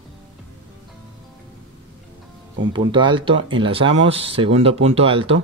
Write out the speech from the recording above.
Un punto alto, enlazamos, segundo punto alto.